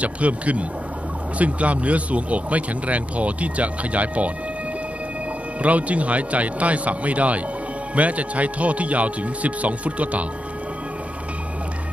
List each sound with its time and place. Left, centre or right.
0.0 s speech: right
5.6 s speech: right